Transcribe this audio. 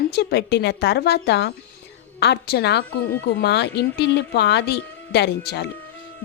పంచిపెట్టిన తర్వాత అర్చన, కుంకుమ, ఇంటిల్లి పాది ధరించాలి.